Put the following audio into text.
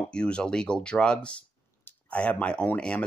Use illegal drugs. I have my own Amazon.